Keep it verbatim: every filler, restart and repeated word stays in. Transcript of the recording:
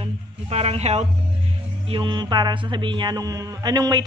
Parang help. Yung parang sasabihin niya anong, anong may